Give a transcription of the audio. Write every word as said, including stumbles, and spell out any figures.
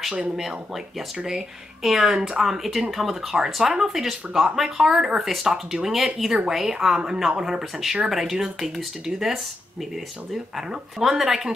Actually in the mail like yesterday, and um, it didn't come with a card. So I don't know if they just forgot my card or if they stopped doing it. Either way, um, I'm not one hundred percent sure, but I do know that they used to do this. Maybe they still do, I don't know. One that I can